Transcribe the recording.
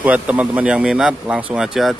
Buat teman-teman yang minat langsung aja.